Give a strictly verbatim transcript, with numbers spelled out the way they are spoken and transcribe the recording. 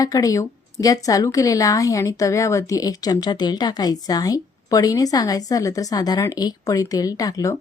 कडे येऊ. गॅस चालू केलेला आहे आणि तव्यावरती एक चमचा तेल टाकायचं आहे. पळीने सांगायचं झालं तर साधारण एक पळी तेल टाकलं.